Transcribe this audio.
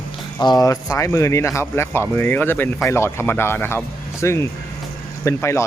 ซ้ายมือนี้นะครับ และขวามือนี้ก็จะเป็นไฟหลอดธรรมดานะครับ ซึ่ง เป็นไฟหลอด